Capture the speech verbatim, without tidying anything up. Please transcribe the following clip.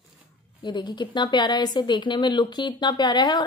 ये देखिए कितना प्यारा है, इसे देखने में लुक ही इतना प्यारा है। और